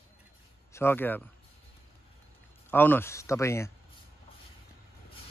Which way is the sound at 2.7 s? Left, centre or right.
Centre.